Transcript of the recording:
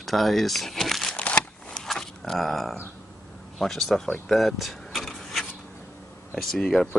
Ties, bunch of stuff like that. I see you got to put